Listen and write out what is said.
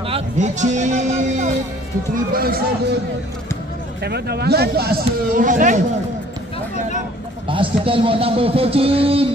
Michi to 3 points, no good. Long pass to Robert. Pass to Telmo, number 14.